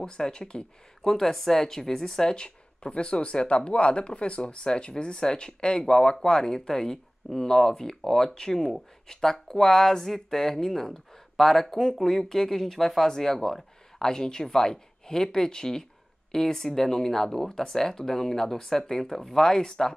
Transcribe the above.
Por 7 aqui. Quanto é 7 vezes 7? Professor, você é tabuada, professor. 7 vezes 7 é igual a 49. Ótimo! Está quase terminando. Para concluir, o que que a gente vai fazer agora? A gente vai repetir esse denominador, tá certo? O denominador 70 vai estar